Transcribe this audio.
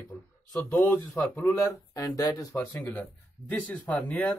So those is for plural and that is for singular. This is for near.